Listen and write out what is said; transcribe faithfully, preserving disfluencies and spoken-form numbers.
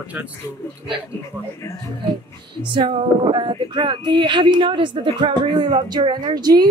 Chance to, to make it to the Okay. So uh, the crowd. Do you, have you noticed that the crowd really loved your energy?